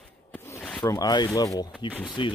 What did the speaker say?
From eye level, you can see